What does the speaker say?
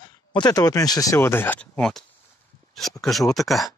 Вот это вот меньше всего дает. Вот. Сейчас покажу. Вот такая.